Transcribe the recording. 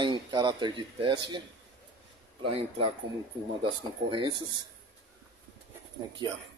Em caráter de teste, para entrar como uma das concorrências. Aqui, ó.